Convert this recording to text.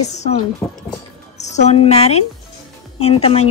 Son Madden en tamaño.